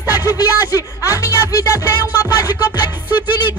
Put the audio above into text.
De viagem, a minha vida tem uma paz de complexibilidade.